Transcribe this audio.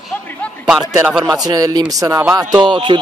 Parte la formazione dell'Inps Navato, chiude.